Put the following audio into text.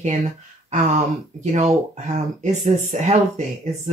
Is this healthy? Is